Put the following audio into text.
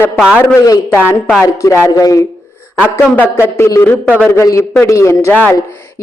பார்வையைத்தான் பார்க்கிறார்கள். அக்கம் பக்கத்தில் இருப்பவர்கள் இப்படி என்றால்